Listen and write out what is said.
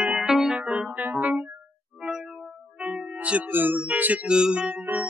ချစ်သူချစ်သူ။